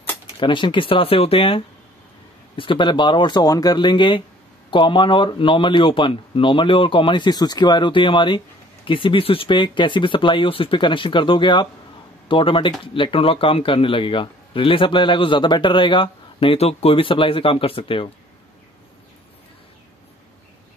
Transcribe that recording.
Connection किस तरह से होते हैं, इसको पहले 12 वोल्ट से ऑन कर लेंगे। कॉमन और normally open, normally और कॉमन इसी स्विच की वायर होती है हमारी। किसी भी स्विच पे कैसी भी सप्लाई हो, स्विच पे कनेक्शन कर दोगे आप तो automatic electronic lock काम करने लगेगा। रिले सप्लाई लगेगा तो ज्यादा बेटर रहेगा, नहीं तो कोई भी सप्लाई से काम कर सकते हो।